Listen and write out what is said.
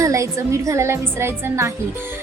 घालायचं, मीठ घालायला विसरायचं नाही.